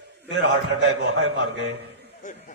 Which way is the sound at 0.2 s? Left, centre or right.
Right.